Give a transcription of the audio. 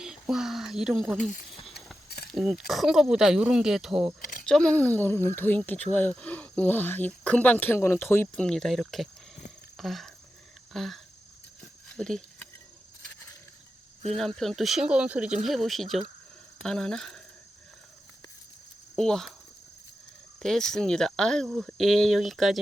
와, 이런 거는 큰 거보다 요런 게 더 쪄먹는 거로는 더 인기 좋아요. 와, 이 금방 캔 거는 더 이쁩니다. 이렇게. 어디 우리 남편 또 싱거운 소리 좀 해보시죠. 안 하나? 우와, 됐습니다. 아이고, 예, 여기까지.